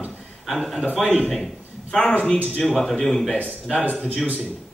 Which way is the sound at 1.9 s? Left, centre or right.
Centre.